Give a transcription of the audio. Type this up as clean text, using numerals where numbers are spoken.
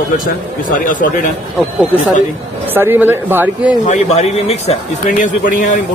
Chocolates हैं, ये सारी असॉर्टेड हैं। ओके, सारी मतलब बाहर की है? हाँ, ये बाहरी भी मिक्स है, इसमें इंडियंस भी पड़ी हैं और।